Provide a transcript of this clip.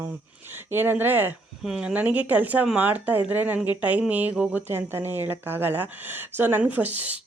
ಏನಂದರೆ, ನನಗೆ ಕೆಲಸ ಮಾಡ್ತಾಯಿದ್ರೆ ನನಗೆ ಟೈಮ್ ಹೇಗೆ ಹೋಗುತ್ತೆ ಅಂತಲೇ ಹೇಳೋಕ್ಕಾಗಲ್ಲ. ಸೊ ನನಗೆ ಫಸ್ಟ್.